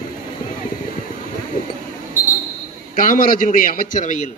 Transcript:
காமராஜனுடைய அமைச்சரவையில்.